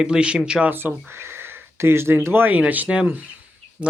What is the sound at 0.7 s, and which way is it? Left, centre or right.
Speech, right.